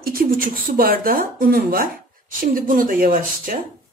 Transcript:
2,5 su bardağı unum var. Şimdi bunu da yavaşça.